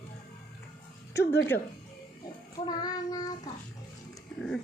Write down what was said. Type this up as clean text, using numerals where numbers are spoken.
चुप बैठो। पुराना का।